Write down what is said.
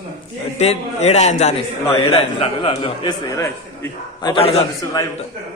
10 head आयो भने जाने। ल, हेड आयो भने जाने। ल ल, यसो हेर है। टाढो जाँदैछु लाइभ।